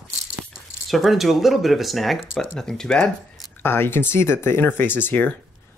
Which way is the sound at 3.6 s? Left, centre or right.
Left.